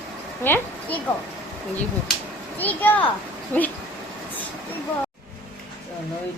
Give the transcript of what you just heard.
હે? ચીગો. જીહુ. ચીગો. ચીગો. તો.